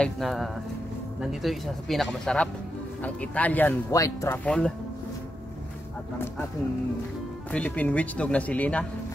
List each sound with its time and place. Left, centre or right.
0.0 s speech: centre
6.1 s speech: centre
7.5 s speech: centre